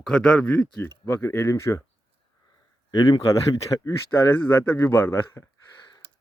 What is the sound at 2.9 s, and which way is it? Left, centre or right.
Speech, left.